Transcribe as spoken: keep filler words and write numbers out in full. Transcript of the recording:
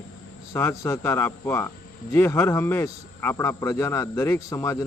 સાથ સહકાર આપવા, જે હર હંમેશ આપણા પ્રજાના દરેક સમાજના.